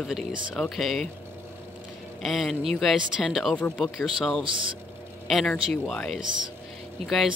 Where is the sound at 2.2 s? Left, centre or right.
Centre.